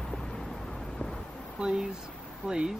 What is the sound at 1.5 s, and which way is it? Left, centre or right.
Speech, right.